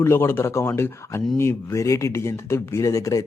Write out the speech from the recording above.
లో కూడా దొరకవండి. అన్ని వెరైటీ డిజైన్స్ అయితే వీళ్ళ దగ్గర.